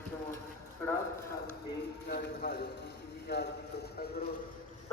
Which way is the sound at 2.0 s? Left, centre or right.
Left.